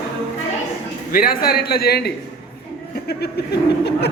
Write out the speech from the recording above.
Virat sir ఇట్లా చేయండి.